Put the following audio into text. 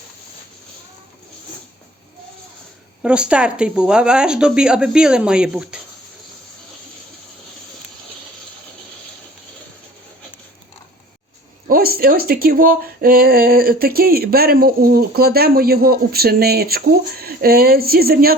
Розтертий був, аж аби біле має бути. Ось такий беремо, кладемо його у пшеничку. Ці зернята.